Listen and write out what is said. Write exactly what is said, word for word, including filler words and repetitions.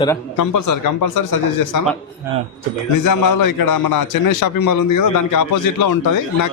Compulsory compulsory suggest చేస్తాను. ఆ, చెప్పండి. నిజామాబాద్ లో ఇక్కడ మన చెన్నై షాపింగ్ మాల్ ఉంది కదా, దానికి ఆపోజిట్ లో ఉంటుంది. నాకు.